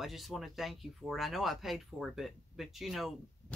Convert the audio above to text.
I just want to thank you for it. I know I paid for it, but you know,